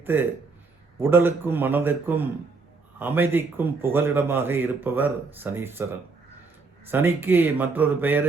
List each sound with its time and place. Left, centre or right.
0.0 s a man's voice: centre